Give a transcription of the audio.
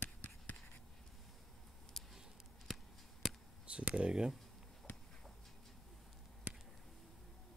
Neçə dəqiqə.